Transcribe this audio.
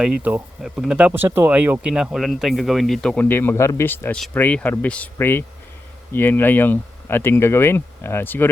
Ito. Pag natapos na to ay okay na, wala na tayong gagawin dito kundi mag-harvest, spray, harvest, spray. Yan lang yung ating gagawin. Siguro.